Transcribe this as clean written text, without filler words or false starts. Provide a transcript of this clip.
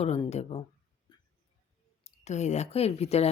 ফোড়ন দেব। তো এই দেখো, এর ভিতরে।